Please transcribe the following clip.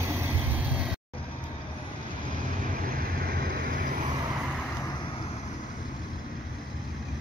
(no speech)